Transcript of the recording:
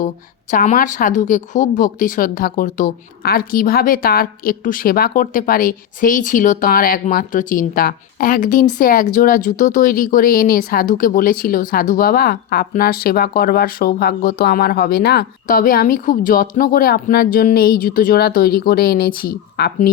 চামার সাধুকে খুব ভক্তি শ্রদ্ধা করত, আর কিভাবে তার একটু সেবা করতে পারে সেই ছিল তাঁর একমাত্র চিন্তা। একদিন সে একজোড়া জুতো তৈরি করে এনে সাধুকে বলেছিল, সাধু বাবা, আপনার সেবা করবার সৌভাগ্য তো আমার হবে না, তবে আমি খুব যত্ন করে আপনার জন্য এই জুতো জোড়া তৈরি করে এনেছি, আপনি।